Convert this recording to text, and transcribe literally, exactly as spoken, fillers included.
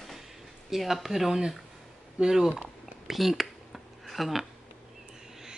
Yeah, I put on a little pink, hold on.